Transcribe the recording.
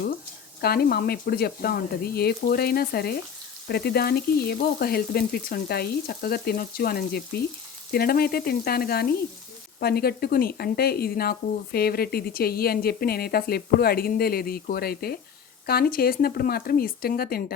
కానీ మా అమ్మ ఎప్పుడు చెప్తా ఉంటుంది, ఏ కూరైనా సరే ప్రతిదానికి ఏవో ఒక హెల్త్ బెనిఫిట్స్ ఉంటాయి, చక్కగా తినొచ్చు అని చెప్పి. తినడం అయితే తింటాను కానీ పనిగట్టుకుని అంటే ఇది నాకు ఫేవరెట్, ఇది చెయ్యి అని చెప్పి నేనైతే అసలు ఎప్పుడూ అడిగిందే లేదు ఈ కూర అయితే. కానీ చేసినప్పుడు మాత్రం ఇష్టంగా తింటాను.